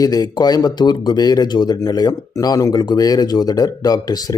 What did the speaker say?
இது கோயம்புத்தூர் குபேர ஜோதிட நிலையம். நான் உங்கள் குபேர ஜோதிடர் டாக்டர் ஸ்ரீ.